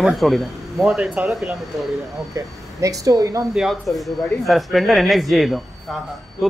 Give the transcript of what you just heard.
ಓಡಿದೆ. 35,000 ಕಿಲೋಮೀಟರ್ ಓಡಿದೆ. Okay, next ಇನ್ನೊಂದು ಯಾವ್ದು ಸರ್ ಇದು ಗಾಡಿ? ಸರ್, ಸ್ಪ್ಲೆಂಡರ್ NXG ಇದು. ಹಾಂ ಹಾಂ. ಟೂ.